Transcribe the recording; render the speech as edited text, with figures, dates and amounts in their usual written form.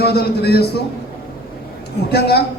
ధన్యవాదాలు తెలియజేస్తూ, ముఖ్యంగా.